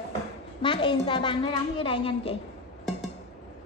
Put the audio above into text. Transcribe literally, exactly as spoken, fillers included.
Made in Japan nó đóng dưới đây nha anh chị.